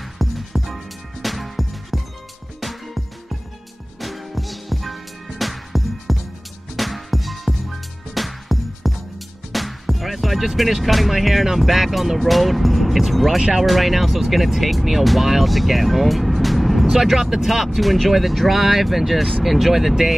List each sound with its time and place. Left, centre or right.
0.2 s music: centre
11.5 s speech: centre